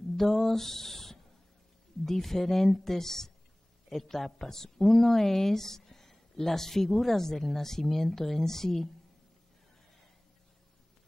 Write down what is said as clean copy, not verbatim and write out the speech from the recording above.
Dos diferentes etapas. Uno es las figuras del nacimiento en sí.